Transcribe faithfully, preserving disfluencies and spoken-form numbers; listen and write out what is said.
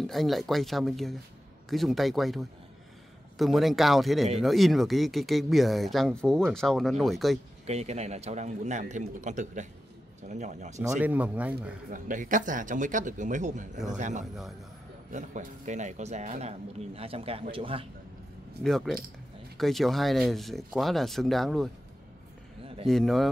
Anh lại quay sang bên kia, cứ dùng tay quay thôi. Tôi muốn anh cao thế để Cây... nó in vào cái cái cái bìa trang phố đằng sau nó nổi cây. Cây cái này là cháu đang muốn làm thêm một cái con tử đây, cho nó nhỏ nhỏ xinh xinh. Nó lên mầm ngay mà. Vâng, đây cắt ra cháu mới cắt được mấy hôm này nó ra mầm. rồi, Rồi, rồi, rồi. Rất là khỏe. Cây này có giá là một nghìn hai trăm k, một triệu hai. Được đấy. Đấy. Cây triệu hai này quá là xứng đáng luôn. Nhìn nó.